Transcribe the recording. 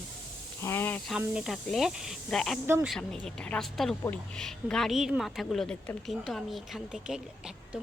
হ্যাঁ, সামনে থাকলে একদম সামনে যেটা রাস্তার উপরই গাড়ির মাথাগুলো দেখতাম, কিন্তু আমি এখান থেকে একদম।